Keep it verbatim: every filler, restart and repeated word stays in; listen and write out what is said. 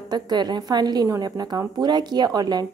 तक कर रहे हैं। फाइनली इन्होंने अपना काम पूरा किया और लेंटर।